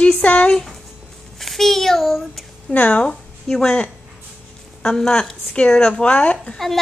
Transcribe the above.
You say? Field. No, you went, I'm not scared of what? I'm